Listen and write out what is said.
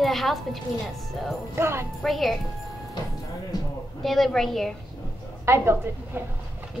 The house between us, so God, right here. They live right here. I built it.